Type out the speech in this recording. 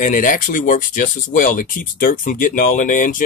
And it actually works just as well. It keeps dirt from getting all in the engine.